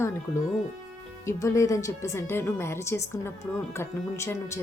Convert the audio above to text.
కానుకలు ఇవ్వలేదని చెప్పేసి అంటే నువ్వు మ్యారేజ్ చేసుకున్నప్పుడు కట్నం గురించి నువ్వు.